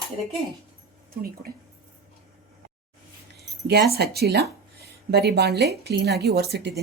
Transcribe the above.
ಇದಕ್ಕೆ ತುಣಿ ಕೂಡ. ಗ್ಯಾಸ್ ಹಚ್ಚಿಲ್ಲ, ಬರೀ ಬಾಣಲೆ ಕ್ಲೀನಾಗಿ ಒರೆಸಿಟ್ಟಿದ್ದೀನಿ.